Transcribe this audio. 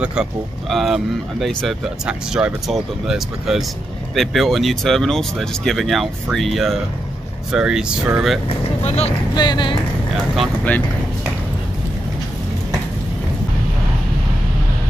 Couple, and they said that a taxi driver told them that it's because they built a new terminal, so they're just giving out free ferries for a bit. We're not complaining. Yeah, I can't complain.